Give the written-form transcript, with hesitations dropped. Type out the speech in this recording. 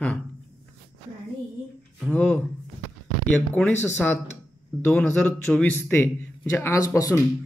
हां. हो, 19/7/2024 ते म्हणजे आजपासून.